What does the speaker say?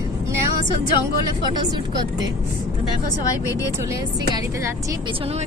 নেওয়াসল জঙ্গলে ফটোশুট করতে। তো দেখো সবাই বেরিয়ে চলে এসেছি, গাড়িতে যাচ্ছি, পেছনেও।